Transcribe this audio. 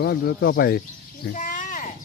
ต่อไป พิซซ่า